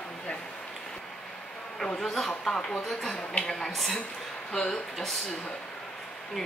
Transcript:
OK。我觉得这好大锅，这可能两个男生喝比较适合。女。